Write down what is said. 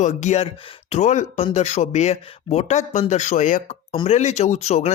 11, Dhrol 1502, Botad 1501, Amreli 1400.